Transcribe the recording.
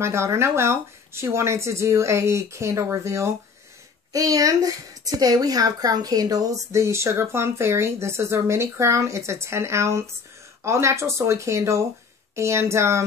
My daughter Noelle, she wanted to do a candle reveal. And today we have Crown Candles, the Sugarplum Fairy. This is their mini crown. It's a 10-ounce all natural soy candle. And